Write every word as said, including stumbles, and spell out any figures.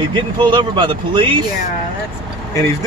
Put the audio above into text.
He's getting pulled over by the police. Yeah, that's. And he's